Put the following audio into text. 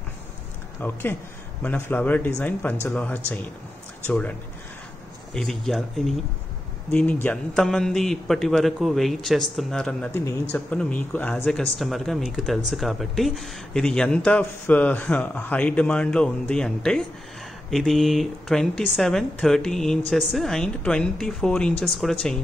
Okay, మన flower design పంచలోహ chain చూడండి. ఇది దీన్ని ఎంతమంది ఇప్పటి వరకు వెయిట్ చేస్తున్నారన్నది నేను చెప్పను, మీకు యాజ్ ఎ కస్టమర్గా మీకు తెలుసు కాబట్టి. ఇది ఎంత హై డిమాండ్లో ఉంది అంటే ఇది 27, 30 inches and 24 inches కూడా.